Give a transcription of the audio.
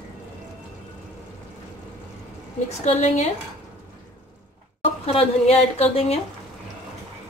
Mix कर लेंगे। अब हरा धनिया ऐड कर देंगे।